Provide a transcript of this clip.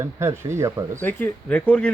Her şeyi yaparız. Peki rekor.